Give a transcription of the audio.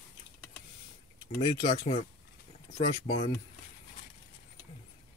Meat's excellent. Fresh bun.